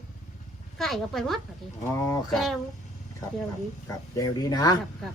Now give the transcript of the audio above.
ใกล้ก็ไปหมดพอดี อ๋อครับ แจว ครับ เจียวดี ครับเจวดีนะ ครับครับ